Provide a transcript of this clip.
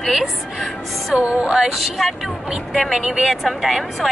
Place. So she had to meet them anyway at some time. So